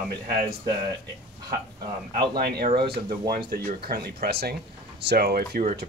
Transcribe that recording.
It has the outline arrows of the ones that you are currently pressing. So if you were to